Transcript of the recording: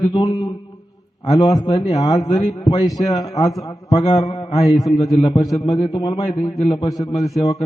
तिथून आलो असताना आज जरी पैसे, आज पगार आहे समजा जिल्हा परिषदमध्ये, तुम्हाला माहिती आहे जिल्हा परिषदमध्ये सेवा.